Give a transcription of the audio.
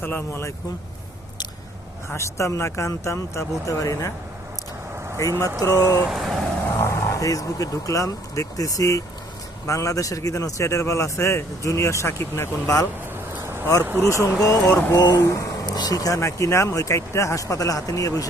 আসসালামু আলাইকুম। হাসতাম না কানতাম তা বলতে পারি না। এইমাত্র ফেসবুকে ঢুকলাম, দেখতেছি বাংলাদেশের কি যেন চ্যাটের বাল আছে, জুনিয়র সাকিব না কোন বাল, ওর পুরুষঙ্গ ওর বউ শিখা না কি নাম, ওই কাইটটা হাসপাতালে হাতে নিয়ে বসে।